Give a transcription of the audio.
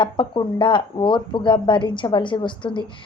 తప్పకుండా ఓర్పుగా భరించవలసి వస్తుంది.